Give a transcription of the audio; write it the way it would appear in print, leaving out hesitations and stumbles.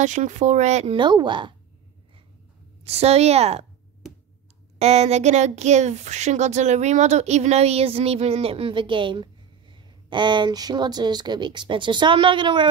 Searching for it nowhere. So yeah. And they're gonna give Shin Godzilla a remodel, even though he isn't even in the game. And Shin Godzilla is gonna be expensive. So I'm not gonna worry.